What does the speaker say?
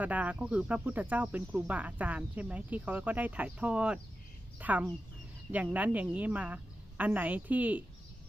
ดาก็คือพระพุทธเจ้าเป็นครูบาอาจารย์ใช่ไหมที่เขาก็ได้ถ่ายทอด ทำอย่างนั้นอย่างนี้มา อันไหนที่